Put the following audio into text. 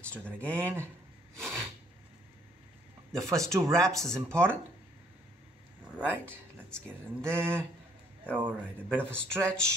Let's do that again. The first two wraps is important. All right, let's get it in there. All right, a bit of a stretch.